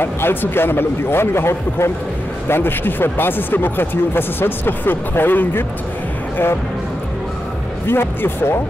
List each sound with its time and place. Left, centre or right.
0.0 s speech: left
7.8 s speech: left